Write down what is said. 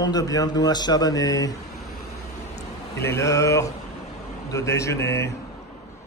Bienvenue à Chabanais. Il est l'heure de déjeuner.